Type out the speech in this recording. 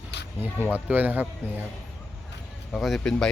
มีหวดด้วยนะครับนี่ครับ แล้วก็จะเป็นใบ